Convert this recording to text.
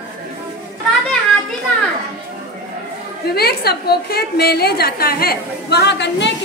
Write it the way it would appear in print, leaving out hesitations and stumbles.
बता दे हाथी कहाँ है? विवेक सबको खेत में ले जाता है। वहाँ गन्ने।